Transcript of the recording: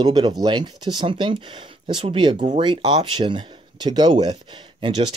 Little bit of length to something, this would be a great option to go with and just